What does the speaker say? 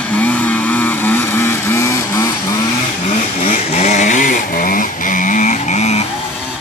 (no speech)